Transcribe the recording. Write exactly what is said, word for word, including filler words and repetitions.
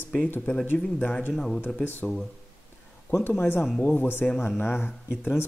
Respeito pela divindade na outra pessoa. Quanto mais amor você emanar e